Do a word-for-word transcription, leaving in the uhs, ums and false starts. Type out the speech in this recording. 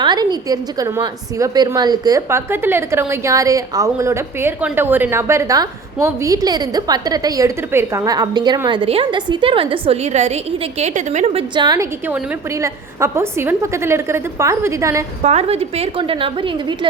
யாரு நீ தெரிஞ்சுக்கணுமா? சிவபெருமாளுக்கு பக்கத்தில் இருக்கிறவங்க யாரு? அவங்களோட பேர் கொண்ட ஒரு நபர் தான் உன் வீட்டில் இருந்து பத்திரத்தை எடுத்துகிட்டு போயிருக்காங்க அப்படிங்கிற மாதிரி அந்த சித்தர் வந்து சொல்லிடுறாரு. இதை கேட்டதுமே நம்ம ஜானகிக்கு ஒன்றுமே புரியல. அப்போ சிவன் பக்கத்தில் இருக்கிறது பார்வதி தானே? பார்வதி பேர் கொண்ட நபர் எங்கள் வீட்டில்.